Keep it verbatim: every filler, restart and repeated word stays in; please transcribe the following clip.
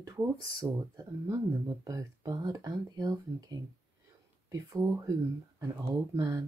The dwarfs saw that among them were both Bard and the Elvenking, before whom an old man.